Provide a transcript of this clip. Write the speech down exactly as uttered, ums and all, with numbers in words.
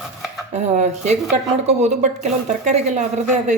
ಹೇಗೂ ಕಟ್ ಮಾಡ್ಕೋಬೋದು, ಬಟ್ ಕೆಲವೊಂದು ತರಕಾರಿಗೆಲ್ಲ ಅದರದ್ದೇ ಆದ.